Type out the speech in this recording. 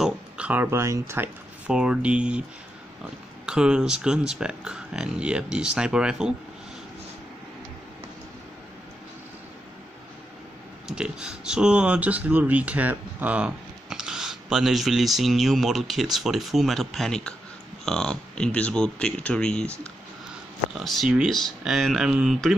Carbine type for the Kurse Gernsback, and you have the sniper rifle. Okay, so just a little recap. Bandai is releasing new model kits for the Full Metal Panic Invisible Victory series, and I'm pretty